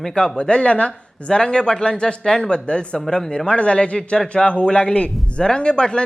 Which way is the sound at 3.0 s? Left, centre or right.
Centre.